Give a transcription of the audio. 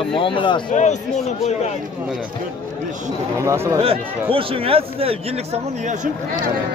Muomalasi. Mana. Muomalasi bor do'stlar. Qo'shing sizda yillik somon yashim.